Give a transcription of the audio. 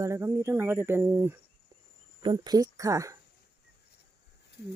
แล้วก็มีตรงนั้นก็จะเป็นต้นพริกค่ะ